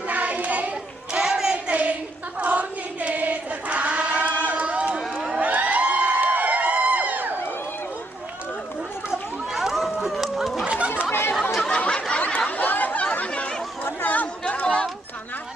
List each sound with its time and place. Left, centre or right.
0.1 s child singing: right
1.2 s a sound: right
2.4 s choir: right
4.3 s crowd: left
4.5 s crowd: right
4.9 s a sound: centre
5.4 s a sound: right
9.5 s chatter: centre
10.7 s chatter: right
11.1 s chatter: left
11.9 s a sound: left
12.5 s chatter: left
13.8 s chatter: left